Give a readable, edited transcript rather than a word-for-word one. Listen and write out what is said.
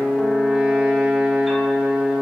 (no speech)